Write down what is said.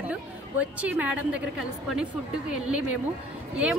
వచ్చి మేడం దగ్గర కలుసుకొని ఫుడ్కి వెళ్ళి మేము ఏం.